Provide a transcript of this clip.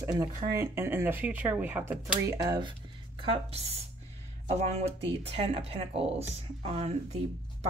In the current and in the future, we have the Three of Cups, along with the Ten of Pentacles on the